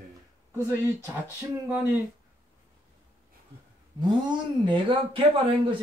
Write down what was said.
그래서 이 자침관이 내가 개발한 것이.